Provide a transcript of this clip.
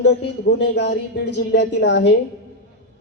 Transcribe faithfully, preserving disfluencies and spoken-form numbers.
संघटित गुन्हेगारी बीड जिल्ह्यातील आहे.